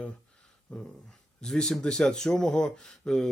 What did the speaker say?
З 87-го.